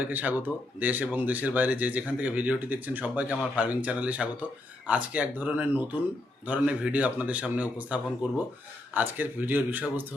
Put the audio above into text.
সবাইকে স্বাগত। দেশ এবং দেশের বাইরে যে যেখান থেকে ভিডিওটি দেখছেন সবাইকে আমার ফার্মিং চ্যানেলে স্বাগত। আজকে এক ধরনের নতুন ধরনের ভিডিও আপনাদের সামনে উপস্থাপন করব। আজকের ভিডিওর বিষয়বস্তু।